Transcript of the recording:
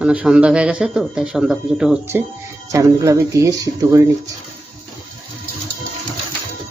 কারণ সন্ধ্যা হয়ে গেছে তো, তাই সন্ধ্যা পুজোটা হচ্ছে। চাউমিনগুলো আমি দিয়ে সিদ্ধ করে নিচ্ছি।